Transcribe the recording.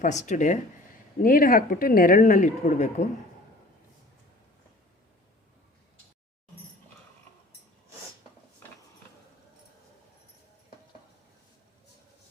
First day ನೀರು ಹಾಕ್ಬಿಟ್ಟು ನೆರಳಿನಲ್ಲಿ ಇಟ್ಬಿಡಬೇಕು.